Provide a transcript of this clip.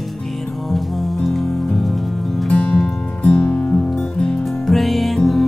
Get home. Praying.